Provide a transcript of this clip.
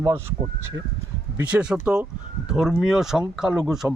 বাস করছে, বিশেষত ধর্মীয় সংখ্যালঘু।